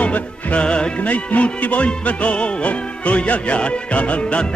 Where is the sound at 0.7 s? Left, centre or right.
Left.